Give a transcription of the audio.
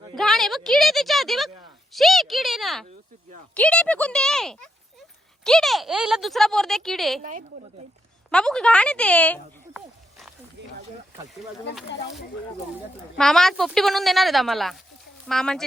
घाण आहे बघ, किडे त्याच्या आधी बघ. शी, किडे ना, किडे फेकून दे किडे. ए, हिला दुसरा बोर दे. किडे बाबू, घाण आहे ते. मामा आज पोपटी बनवून देणार आहेत आम्हाला मामांचे.